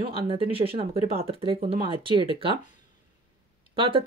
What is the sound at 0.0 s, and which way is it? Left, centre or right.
Speech, right.